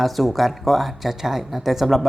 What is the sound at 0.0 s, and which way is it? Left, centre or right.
Speech, centre.